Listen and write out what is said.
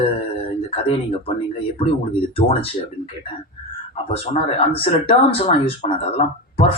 இந்த கதையை நீங்கள் பண்ணீங்க, எப்படி உங்களுக்கு இது தோணுச்சு அப்படின்னு கேட்டேன். அப்போ சொன்னார், அந்த சில டேர்ம்ஸ் எல்லாம் யூஸ் பண்ணார், அதெல்லாம்.